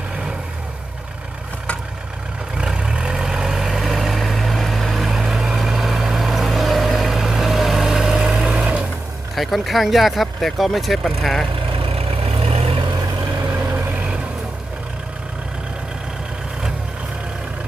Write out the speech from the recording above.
ไถค่อนข้างยากครับ แต่ก็ไม่ใช่ปัญหา